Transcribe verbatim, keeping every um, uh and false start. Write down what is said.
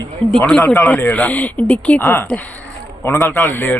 కొనగలుగుతాడా లేడా? డిక్కీ. ఆ. కొనగలుగుతాడా లేడా?